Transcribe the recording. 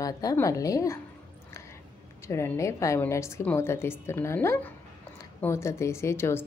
తర్వాత మళ్ళీ చూడండి 5 మినిట్స్కి మూత తీస్తున్నాను. మూత తీసి చూస్తే.